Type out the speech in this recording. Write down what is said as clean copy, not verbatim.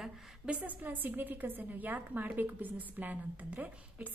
Business plan significance ಅನ್ನು ಯಾಕೆ ಮಾಡಬೇಕು ಬಿಸ್ನೆಸ್ ಪ್ಲ್ಯಾನ್ ಅಂತಂದರೆ, ಇಟ್ಸ್